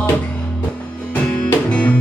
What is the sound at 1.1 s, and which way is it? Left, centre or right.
Music, left.